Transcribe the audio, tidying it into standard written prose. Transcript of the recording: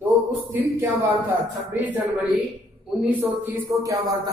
तो उस दिन क्या वार था? 26 जनवरी 1930 को क्या वार था?